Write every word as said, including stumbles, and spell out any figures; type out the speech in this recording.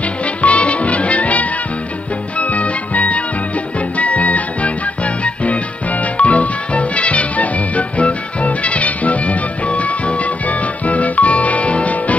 (no speech)